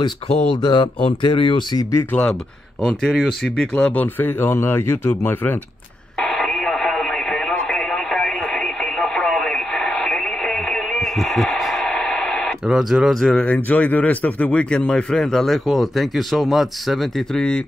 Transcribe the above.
Is called Ontario CB Club. Ontario CB Club on YouTube, my friend. Yes, my friend. Okay, Ontario City, no problem. Many thank you, Nick. Roger, Roger. Enjoy the rest of the weekend, my friend Alejo. Thank you so much. 73.